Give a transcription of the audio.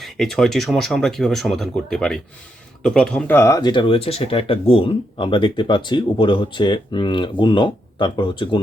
এই ছয়টি সমস্যা আমরা কিভাবে সমাধান করতে পারি? তো প্রথমটা যেটা রয়েছে সেটা একটা গুণ, আমরা দেখতে পাচ্ছি উপরে হচ্ছে গুণ্য, তারপর হচ্ছে গুণ।